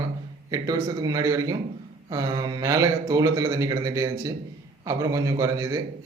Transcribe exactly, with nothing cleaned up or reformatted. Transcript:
எட்டு வருஷத்துக்கு முன்னாடி வரைக்கும் மேலே தோளத்தில் தண்ணி கிடந்துகிட்டே இருந்துச்சு. அப்புறம் கொஞ்சம் குறைஞ்சிது.